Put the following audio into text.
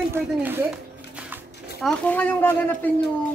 Pwedeng hindi. Kung ngayon gaganapin yung